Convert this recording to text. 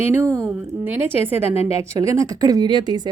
నేనే చేసేదాన్నండి యాక్చువల్గా, నాకు అక్కడ వీడియో తీసే.